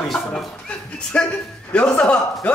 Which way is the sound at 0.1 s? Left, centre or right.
Centre.